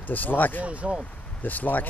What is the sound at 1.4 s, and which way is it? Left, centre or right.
Speech, left.